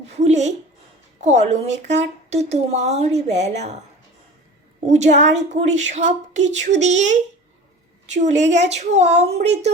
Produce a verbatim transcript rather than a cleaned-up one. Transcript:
ভুলে কলমে কাটত তোমার বেলা। উজাড় করে সব কিছু দিয়ে চলে গেছো অমৃত।